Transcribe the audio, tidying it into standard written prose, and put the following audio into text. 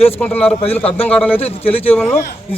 చేసుకుంటున్నారు ప్రజలకు అర్థం కావడం లేదు. ఇది తెలియచేయవలను.